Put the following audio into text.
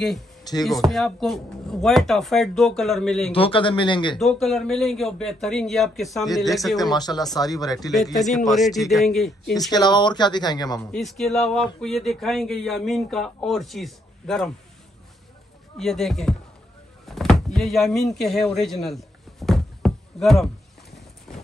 ठीक। इसमें आपको व्हाइट और वाइट दो कलर मिलेंगे। दो कलर मिलेंगे, दो कलर मिलेंगे और बेहतरीन ये आपके सामने लगे देख सकते हैं माशाल्लाह सारी वैरायटी लगी है, बेहतरीन वैरायटी देंगे। इसके अलावा और क्या दिखाएंगे मामू? इसके अलावा आपको ये दिखाएंगे यामीन का और चीज गरम। ये देखें, ये यामीन के है ओरिजिनल गरम।